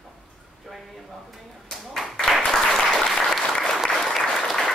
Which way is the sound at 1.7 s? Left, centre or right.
Centre.